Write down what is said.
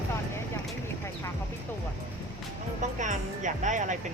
ตอนนี้ยังไม่มีใครพาเขาไปตรวจ ต้องการอยากได้อะไรเป็น